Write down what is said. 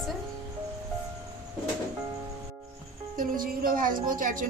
তো লুচিগুলো ভাজবো, যার জন্য।